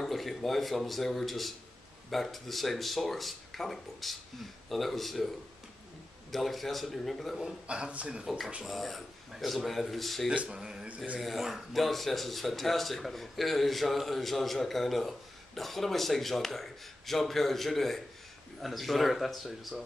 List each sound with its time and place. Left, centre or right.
0.0 s speech: centre
6.3 s speech: centre
7.6 s speech: right
8.6 s speech: centre
10.3 s speech: right
10.6 s a sound: centre
11.1 s speech: centre